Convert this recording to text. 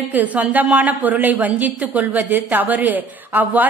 சொந்தமான பொருளை வஞ்சித்துக் கொள்வது தவறு. அவ்வாறு.